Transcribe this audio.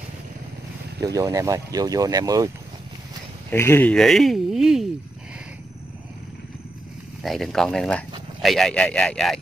Vô vô anh em ơi, vô vô anh em ơi. Đây đừng con này mà. Ê ê ê ê ê.